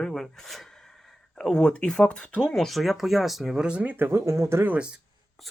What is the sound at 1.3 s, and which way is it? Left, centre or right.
Speech, centre.